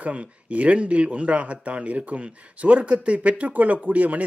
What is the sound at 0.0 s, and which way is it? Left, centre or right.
Speech, right.